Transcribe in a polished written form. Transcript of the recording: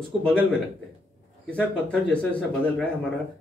उसको बगल में रखते हैं कि सर पत्थर जैसा जैसा बदल रहा है हमारा।